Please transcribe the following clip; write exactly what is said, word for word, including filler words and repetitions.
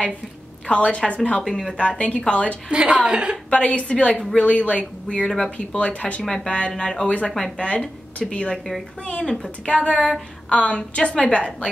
I've college has been helping me with that. Thank you, college. Um, but I used to be like really like weird about people like touching my bed, and I'd always like my bed to be like very clean and put together. Um, just my bed. Like.